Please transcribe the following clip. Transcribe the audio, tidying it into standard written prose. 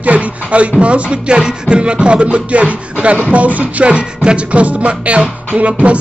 Spaghetti. I eat mom's spaghetti, and then I call it magetti. I got the post to Treddy, got you close to my L. When I'm close.